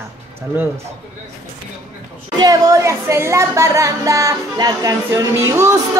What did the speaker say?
Saludos. Que voy a hacer la parranda, la canción mi gusto.